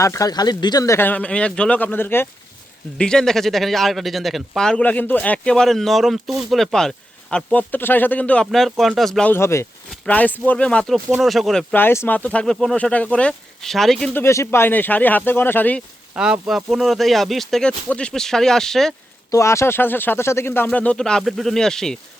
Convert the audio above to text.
আর খালি ডিজাইন দেখেন, আমি এক ঝলক আপনাদেরকে ডিজাইন দেখাচ্ছি। দেখেন এই যে আরেকটা ডিজাইন দেখেন, পাড়গুলো কিন্তু একেবারে নরম তুলতুলে পাড়। আর প্রত্যেকটা শাড়ির সাথে কিন্তু আপনার কন্ট্রাস্ট ব্লাউজ হবে। প্রাইস পড়বে মাত্র 1500 করে, প্রাইস মাত্র থাকবে 1500 টাকা করে। শাড়ি কিন্তু বেশি পাই নাই, শাড়ি হাতে গোনা শাড়ি 15 থেকে 20 থেকে 25 পিস শাড়ি আসছে। তো আসার সাথে সাথে কিন্তু আমরা নতুন আপডেট ভিডিও নিয়ে আসছি।